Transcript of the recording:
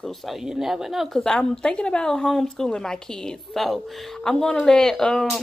So you never know, because I'm thinking about homeschooling my kids. So I'm going to let